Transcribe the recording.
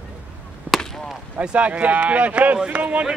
Nice eye, kid. Good eye, kid.